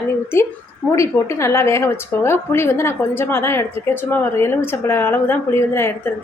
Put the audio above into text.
தண்ணி ஊற்றி மூடி போட்டு நல்லா வேக வச்சுக்கோங்க. புளி வந்து நான் கொஞ்சமாக தான் எடுத்திருக்கேன். சும்மா ஒரு எலுமிச்சம்பழம் அளவு தான் புளி வந்து நான் எடுத்திருந்தேன்.